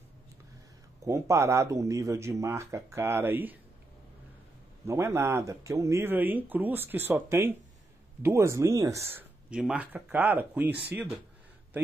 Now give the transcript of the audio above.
Comparado a um nível de marca cara aí, não é nada, porque um nível aí em cruz que só tem duas linhas de marca cara, conhecida, tem.